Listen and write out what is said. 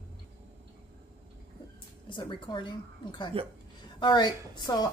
Is it recording? Okay. Yep. All right, so